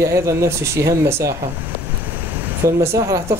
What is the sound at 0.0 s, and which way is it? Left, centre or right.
Speech, right.